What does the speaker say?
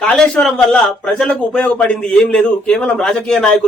కాళేశ్వరం వల్ల ప్రజలకు ఉపయోగపడింది ఏం లేదు, కేవలం రాజకీయ నాయకులు.